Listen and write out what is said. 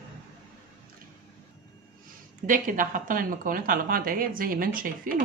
ده كده حطينا المكونات على بعض اهيت زي ما أنتم شايفين.